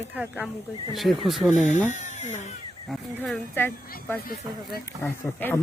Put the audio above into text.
থাক, আম্মু। সে খোঁজ খবর নেয় না? না, ধরুন 4-5 বছর হবে। আচ্ছা।